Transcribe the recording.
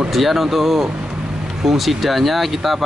Kemudian untuk fungisidanya kita